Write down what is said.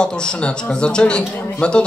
Tą szyneczkę. Zaczęli metodą.